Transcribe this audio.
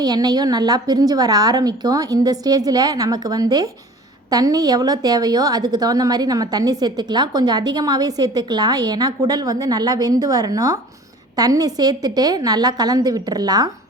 எண்ணெயும் நல்லா பிரிஞ்சு வர ஆரம்பிக்கும். இந்த ஸ்டேஜில் நமக்கு வந்து தண்ணி எவ்வளோ தேவையோ அதுக்கு தகுந்த மாதிரி நம்ம தண்ணி சேர்த்துக்கலாம். கொஞ்சம் அதிகமாகவே சேர்த்துக்கலாம், ஏன்னா குடல் வந்து நல்லா வெந்து வரணும். தண்ணி சேர்த்துட்டு நல்லா கலந்து விட்டுறலாம்.